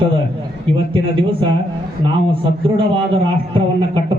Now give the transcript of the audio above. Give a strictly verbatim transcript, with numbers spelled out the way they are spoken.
ಇವತ್ತಿನ ದಿವಸ ನಾವು ಸದೃಢವಾದ ರಾಷ್ಟ್ರವನ್ನು ಕಟ್ಟ.